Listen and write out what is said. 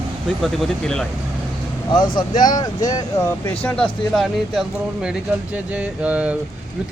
तोही प्रतिबंधित केलेला आहे. सध्या जे पेशंट असतील आणि त्याचबरोबर मेडिकलचे जे